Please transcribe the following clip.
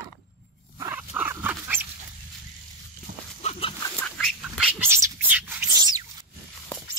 (no speech)